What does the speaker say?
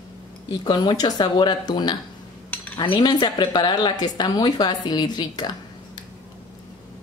Y con mucho sabor a tuna. Anímense a prepararla, que está muy fácil y rica.